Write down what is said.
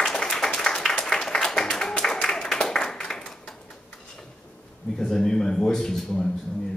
Because I knew my voice was going, so I needed